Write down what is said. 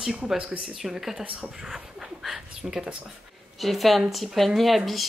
Petit coup parce que c'est une catastrophe. C'est une catastrophe. J'ai fait un petit panier à biches.